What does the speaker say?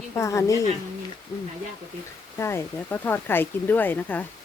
ป้าฮันนี่ หายากกว่าติ ใช่เดี๋ยวก็ทอดไข่กินด้วยนะคะ